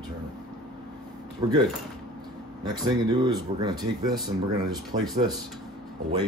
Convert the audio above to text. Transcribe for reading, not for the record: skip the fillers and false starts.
Turn it. We're good. Next thing to do is we're gonna take this and we're gonna just place this away.